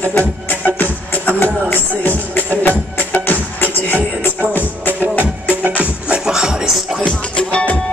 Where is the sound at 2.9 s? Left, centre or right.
Left.